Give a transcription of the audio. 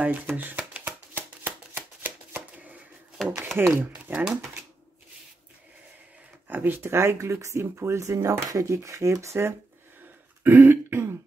Okay, dann habe ich drei Glücksimpulse noch für die Krebse.